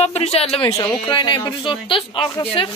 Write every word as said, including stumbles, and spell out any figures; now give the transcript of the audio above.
Bir yuz ellik ming so'm. Ukraina bir yuz o'ttiz, orqasi.